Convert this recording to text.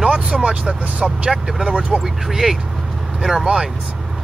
Not so much that the subjective, in other words, what we create in our minds,